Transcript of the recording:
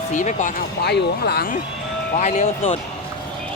สีไปก่อนเอาควายอยู่ข้างหลัง ควายเร็วสุด